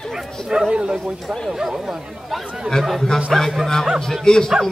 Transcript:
Het wordt een hele leuk rondje bijlopen hoor. Maar... En we gaan kijken naar onze eerste.